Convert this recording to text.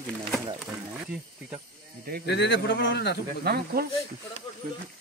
De, de, de, photo, photo, photo, na·tok. Nama call.